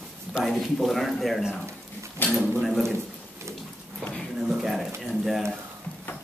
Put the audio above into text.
By the people that aren't there now when I look at it. And.